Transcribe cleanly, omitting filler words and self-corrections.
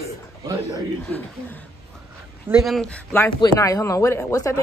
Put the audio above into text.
Living life with Night. Hold on. What's that thing?